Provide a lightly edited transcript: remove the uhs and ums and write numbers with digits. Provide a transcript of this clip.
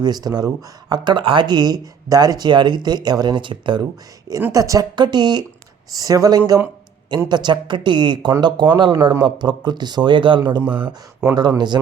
వేస్తున్నారు. అక్కడ ఆగి దారి అడిగితే ఎవరైనా చెప్తారు. ఇంత చక్కటి శివలింగం, ఇంత చక్కటి కొండ కోణాల నడుమ, ప్రకృతి సోయగాల నడుమ ఉండడం నిజంగా.